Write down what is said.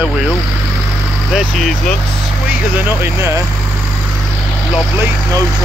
Wheel. There she is, look, sweet as a nut in there. Lovely, no